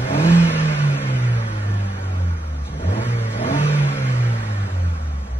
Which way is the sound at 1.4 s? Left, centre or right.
Left.